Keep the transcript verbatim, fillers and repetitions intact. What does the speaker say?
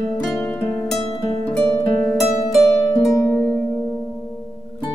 (no speech)